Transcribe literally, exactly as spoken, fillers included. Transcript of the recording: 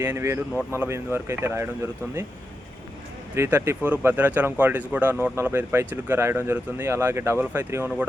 పదిహేను వేలు నూట నలభై ఎనిమిది వరకు అయితే రాయడం జరుగుతుంది. Three thirty four Bhadrachalam qualities కూడా నూట నలభై ఐదు పైచిలుగ్గా రాయడం జరుగుతుంది. అలాగే double five three one కూడా.